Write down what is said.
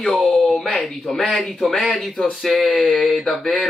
Io medito, medito, medito se davvero.